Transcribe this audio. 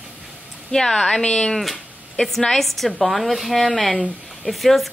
Yeah, I mean, it's nice to bond with him, and it feels